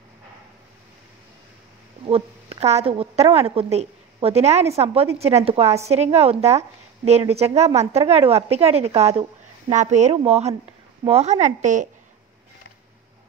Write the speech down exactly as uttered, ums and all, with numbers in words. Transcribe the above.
కాదు ఉత్తరం అనుకుంది. వదినా అని సంబోధించినందుకు ఆశ్చర్యంగా ఉందా? నేను నిజంగా మంత్రగాడు అప్పిగాడిని కాదు. నా పేరు మోహన్. మోహన్ అంటే.